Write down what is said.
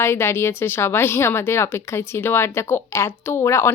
দাঁড়িয়েছে, সবাই আমাদের অপেক্ষায় ছিল। আর দেখো এত ওরা।